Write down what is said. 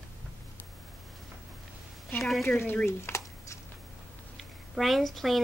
Chapter 3. Brian's plane.